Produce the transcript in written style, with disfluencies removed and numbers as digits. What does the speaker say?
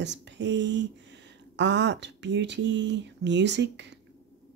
SP, art, beauty, music.